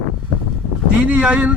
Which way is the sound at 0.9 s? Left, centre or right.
Right.